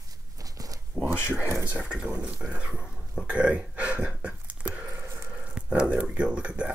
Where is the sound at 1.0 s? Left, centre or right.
Right.